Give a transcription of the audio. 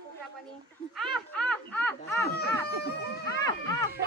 कुखुरा पनि। आ आ आ आ आ।